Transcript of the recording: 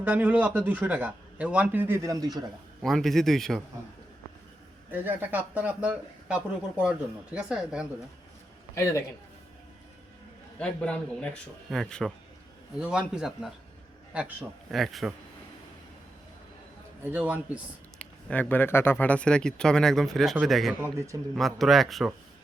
দামি হলো আপনার 200 টাকা। এই ওয়ান পিস দিয়ে দিলাম 200 টাকা। ওয়ান পিসই 200। এই যে একটা কাপ্তান আপনার কাপড়ের উপর পরার জন্য, ঠিক আছে? দেখেন তো। এই যে দেখেন, একবার আনকমন 100। 100। এই যে ওয়ান পিস আপনার 100। 100। এই যে ওয়ান পিস। একবারে কাটা ফাটা ছেঁড়া কিচ্ছু হবে না, একদম ফ্রেশ হবে। দেখেন। তোমাকে দিচ্ছি আমি, তুমি মাত্র 100।